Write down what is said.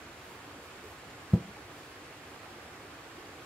(no speech)